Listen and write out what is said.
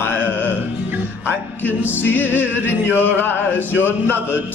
I can see it in your eyes, you're another.